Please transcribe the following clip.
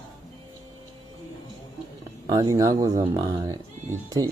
အာဒီငါးခုဆိုမှာဒီထိတ်။